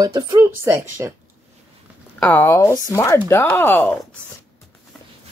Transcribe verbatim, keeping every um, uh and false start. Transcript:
The fruit section. Oh, smart dogs.